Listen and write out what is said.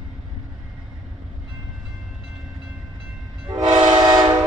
(no speech)